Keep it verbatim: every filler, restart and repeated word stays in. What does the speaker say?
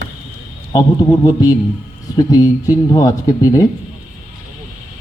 অভূতপূর্ব দিন, স্মৃতি চিহ্ন আজকের দিনে।